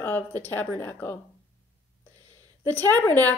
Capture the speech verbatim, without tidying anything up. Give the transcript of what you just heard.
Of the tabernacle. The tabernacle.